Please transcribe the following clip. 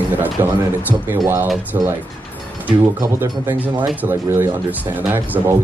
That I've done, and it took me a while to like do a couple different things in life to like really understand that, because I've always